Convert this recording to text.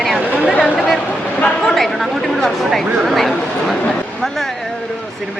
അതുകൊണ്ട് രണ്ടുപേർക്കും വർക്കൗട്ടായിട്ടുണ്ട്, അങ്ങോട്ടും ഇങ്ങോട്ടും വർക്കൗട്ടായിട്ടുണ്ട്, നന്നായിരുന്നു. നല്ല ഒരു സിനിമ.